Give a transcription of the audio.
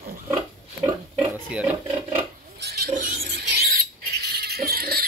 Ahora sí, dale.